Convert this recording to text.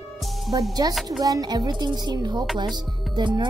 But just when everything seemed hopeless, the